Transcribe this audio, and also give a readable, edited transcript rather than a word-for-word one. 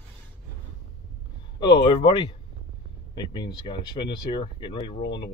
Hello everybody, Nick Bean Scottish Fitness here, getting ready to roll into